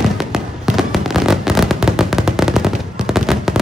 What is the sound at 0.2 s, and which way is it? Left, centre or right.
Fireworks, centre.